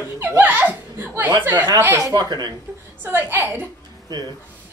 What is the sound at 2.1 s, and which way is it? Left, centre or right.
Laughter, right.